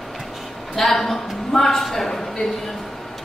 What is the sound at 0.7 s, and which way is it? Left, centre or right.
Speech, centre.